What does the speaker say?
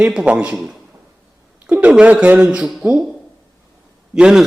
테이프 방식으로. 근데 왜 걔는 죽고 얘는